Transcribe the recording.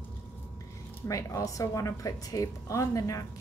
You might also want to put tape on the napkin.